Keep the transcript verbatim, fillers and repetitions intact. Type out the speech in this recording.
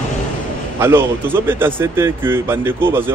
Alors tozobeta sete ke bandeko bazoya.